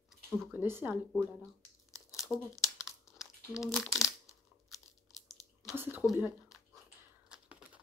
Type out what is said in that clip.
Vous connaissez, hein, les oh là là. C'est trop bon. Bon, du coup. Oh, c'est trop bien.